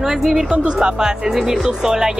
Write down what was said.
No es vivir con tus papás, es vivir tú sola.